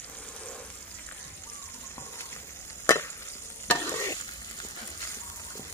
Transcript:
(no speech)